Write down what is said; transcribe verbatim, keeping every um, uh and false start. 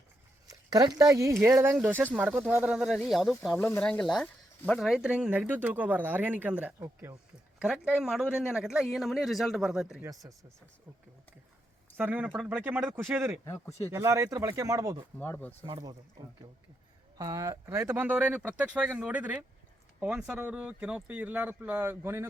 ಕರೆಕ್ಟಾಗಿ ಹೇಳ್ದಂಗೆ ಡೋಸೆಸ್ ಮಾಡ್ಕೋತ ಹೋದ್ರ ಅಂದ್ರೆ ರೀ ಯಾವುದೂ ಪ್ರಾಬ್ಲಮ್ ಇರಂಗಿಲ್ಲ. ಬಟ್ ರೈತರು ಹಿಂಗೆ ನೆಗೆಟಿವ್ ತಿಳ್ಕೊಬಾರ್ದು ಆರ್ಗ್ಯಾನಿಕ್ ಅಂದ್ರೆ. ಓಕೆ ಓಕೆ ಕರೆಕ್ಟಾಗಿ ಮಾಡೋದ್ರಿಂದ ಏನಾಗತ್ತಲ್ಲ, ಈ ನಮೂನಿ ರಿಸಲ್ಟ್ ಬರ್ತೈತೆ ರೀ. S S S S okay okay sir, ನೀವು ಪ್ರಾಡಕ್ಟ್ ಬಳಕೆ ಮಾಡಿದ್ರೆ ಖುಷಿ ಅದಿರಿ? ಹಾಂ, ಖುಷಿ ಐತಿ. ಎಲ್ಲ ರೈತರು ಬಳಕೆ ಮಾಡ್ಬೋದು? ಮಾಡ್ಬೋದು ಸರ್. ಮಾಡ್ಬೋದು. ಓಕೆ ಓಕೆ ರೈತ ಬಂದವರೇ, ನೀವು ಪ್ರತ್ಯಕ್ಷವಾಗಿ ನೋಡಿದ್ರಿ, ಪವನ್ ಸರ್ ಅವರು ಕೆನೋಪಿ ಇರ್ಲಾರ ಪ್ಲ ಗೊನಿನೂ.